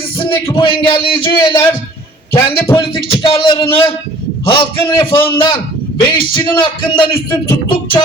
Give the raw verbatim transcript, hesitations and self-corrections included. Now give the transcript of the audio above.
Meclisi'ndeki bu engelleyici üyeler kendi politik çıkarlarını halkın refahından ve işçinin hakkından üstün tuttukça.